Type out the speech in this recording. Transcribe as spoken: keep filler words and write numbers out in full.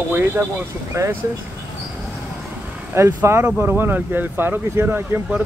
Agüita con sus peces. El faro, pero bueno, el, el faro que hicieron aquí en Puerto.